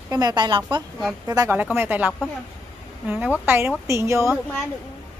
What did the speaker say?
Cái mèo tài lộc á, người ta gọi là con mèo tài lộc á. Ừ, nó quắt tay, nó quắt tiền vô á. Được mà, được.